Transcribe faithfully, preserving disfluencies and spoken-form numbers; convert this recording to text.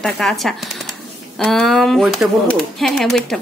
টাকা। আচ্ছা, ওয়েটটা বলবো? হ্যাঁ হ্যাঁ ওয়েটটা।